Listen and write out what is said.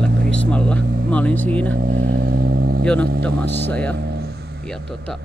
Prismalla. Mä olin siinä jonottamassa ja.